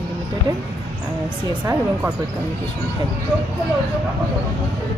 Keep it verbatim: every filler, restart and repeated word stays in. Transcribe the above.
লিমিটেডের সিএসআর এবং corporate communication head.